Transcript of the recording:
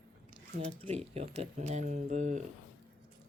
เนื้อกรีกโยเกิร์ตแน่นเวอร์